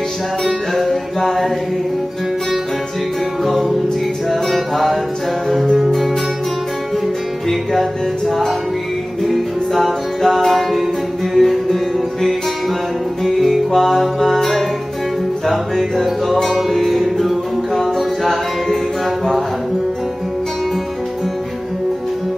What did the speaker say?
ฉันเอ่ยไป มันจึงอารมณ์ที่เธอผ่านเจอ เพียงการเดินทางเพียงหนึ่งสัปดาห์หนึ่งเดือนหนึ่งปีมันมีความหมาย ทำให้เธอโตเรียนรู้เข้าใจได้มากกว่า